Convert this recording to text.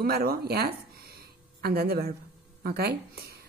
Un verbo, yes, and then the verb, okay?